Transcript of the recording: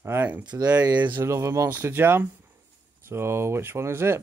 Right, and today is another Monster Jam. So which one is it?